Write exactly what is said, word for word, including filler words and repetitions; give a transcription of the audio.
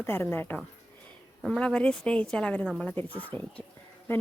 തരുന്നത് കേട്ടോ. നമ്മളവരെ സ്നേഹിച്ചാൽ അവർ നമ്മളെ തിരിച്ച് സ്നേഹിക്കും.